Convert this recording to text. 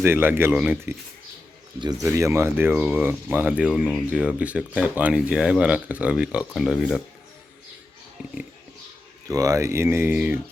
લાગેલો નથી. જે ઝરિયા મહાદેવનું જે અભિષેક થાય, પાણી જે આવ્યા રાખે છે અખંડ અવિરત, તો આ એની.